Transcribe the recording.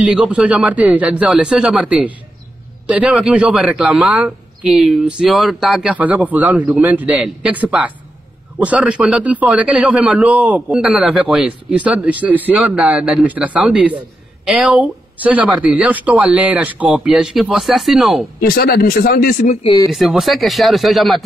Ligou para o senhor João Martins a dizer: olha, senhor João Martins, tem aqui um jovem a reclamar que o senhor está aqui a fazer confusão nos documentos dele. O que é que se passa? O senhor respondeu ao telefone, aquele jovem maluco, não tem nada a ver com isso. E o senhor da administração disse: eu, senhor João Martins, eu estou a ler as cópias que você assinou. E o senhor da administração disse-me que se você queixar o senhor João Martins,